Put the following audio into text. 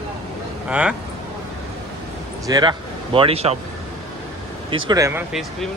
జెరా body shop తీసుకుంటా ఏమన్నా face cream?